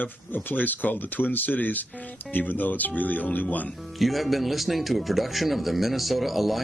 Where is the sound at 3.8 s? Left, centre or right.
Centre.